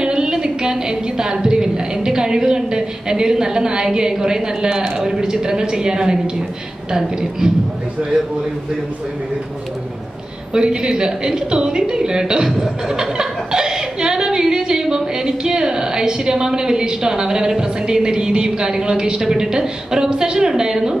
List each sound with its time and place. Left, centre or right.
0.0 s a sound: right
4.2 s a woman's voice: right
10.5 s a woman's voice: right